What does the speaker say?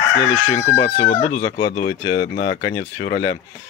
Следующую инкубацию вот буду закладывать на конец февраля.